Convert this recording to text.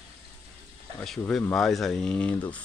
Vai chover mais ainda.